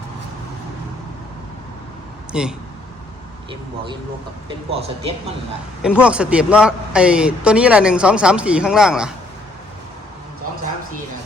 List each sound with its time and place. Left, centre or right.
2.3 s a man's voice: centre
4.4 s speech: centre
5.8 s a man's voice: centre